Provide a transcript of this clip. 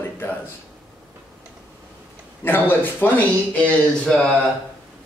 It does. Now what's funny is